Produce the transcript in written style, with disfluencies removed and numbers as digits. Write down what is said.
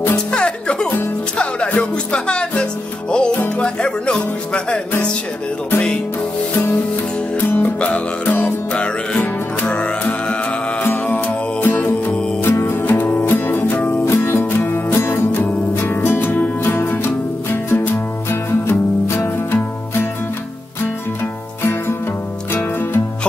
Tango Town, I know who's behind this. Oh, do I ever know who's behind this shit? It'll be the Ballad of Baron Brown.